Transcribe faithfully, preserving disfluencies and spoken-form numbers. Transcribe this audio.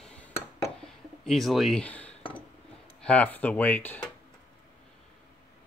Easily half the weight.